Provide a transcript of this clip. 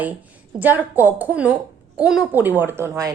যার কখনো কোনো পরিবর্তন হয়।